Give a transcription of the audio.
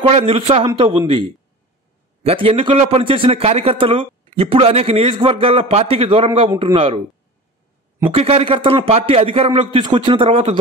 కూడా నిరుత్సాహంతో ఉంది. గత ఎన్నికల్లో పనిచేసిన కార్యకర్తలు ఇప్పుడు అనేక నియోజకవర్గాల్లో పార్టీకి దూరంగా ఉంటున్నారు. ముఖ్య కార్యకర్తలను పార్టీ అధికారంలోకి తీసుకొచ్చిన తర్వాత.